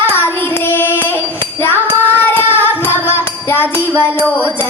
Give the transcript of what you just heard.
ദയാനിധേ Rama Raghava Rajivalochana.